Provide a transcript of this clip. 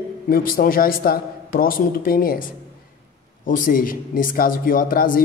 Meu pistão já está próximo do PMS. Ou seja, nesse caso aqui eu atrasei.